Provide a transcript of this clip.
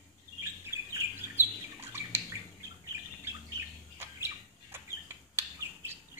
(no speech)